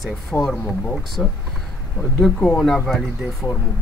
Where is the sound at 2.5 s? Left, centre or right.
Centre.